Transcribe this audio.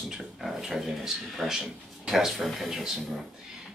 Trigeminus compression. Test for impingement syndrome.